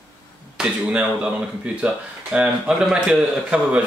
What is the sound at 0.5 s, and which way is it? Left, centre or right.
A man's voice, centre.